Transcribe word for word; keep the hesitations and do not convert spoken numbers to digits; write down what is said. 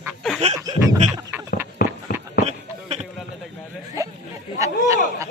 बाबू.